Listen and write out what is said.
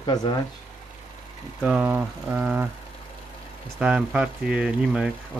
Pokazać. To dostałem partię limek.